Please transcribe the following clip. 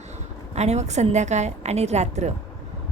आणि मग संध्याकाळ आणि रात्र.